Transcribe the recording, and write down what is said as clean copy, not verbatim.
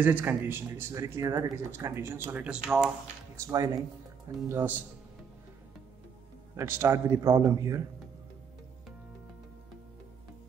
Edge condition. It is very clear that it is edge condition. So let us draw XY line and let's start with the problem here.